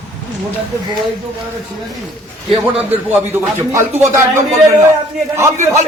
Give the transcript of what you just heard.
ভোটারদের প্রভাবিত করাটা ঠিক আছে? কে ভোটারদের প্রভাবিত করছে? ফালতু কথা একদম বলবেন না। আপনি। ফালতু।